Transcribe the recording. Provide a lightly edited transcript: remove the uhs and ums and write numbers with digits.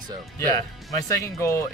So yeah, my second goal